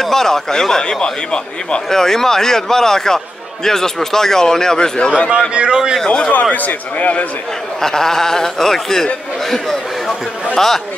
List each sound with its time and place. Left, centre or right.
0.0 s a man's voice: centre; by 5.3 s left
5.5 s a man's voice: right
6.0 s a man's voice: left
6.5 s a man's voice: left
7.8 s a man's voice: centre